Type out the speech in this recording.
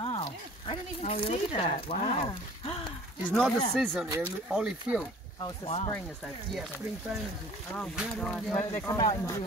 Wow. I didn't even see that. Wow. It's not the season, only few. Oh, it's the spring is that Yeah, springtime. Oh my God. They come out in June.